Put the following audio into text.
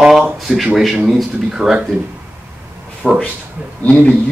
Situation needs to be corrected first. You need a